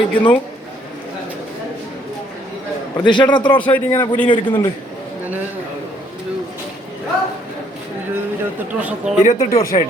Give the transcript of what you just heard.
ഇരിക്കുന്നു. പ്രതീക്ഷേട്ടൻ എത്ര വർഷമായിട്ട് ഇങ്ങനെ പുലിനെ ഒരുക്കുന്നുണ്ട്? 28 വർഷത്തോളം. 28 വർഷമായിട്ട്.